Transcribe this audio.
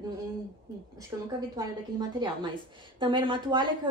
Acho que eu nunca vi toalha daquele material, mas também era uma toalha que eu